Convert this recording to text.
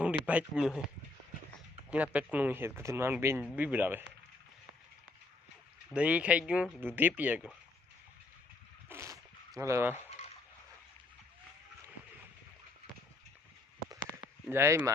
ઊંડી ભાતનું હે, એના પેટનું હે, કીધું નાનું બેન બીબડાવે. દહીં ખાઈ ગયું, દૂધી પીએ ગયું. હલો, જય.